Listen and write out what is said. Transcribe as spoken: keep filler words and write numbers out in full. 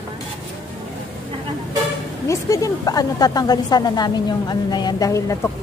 Miss, pwede pa, ano, tatanggalin sana namin yung ano na yan dahil natok.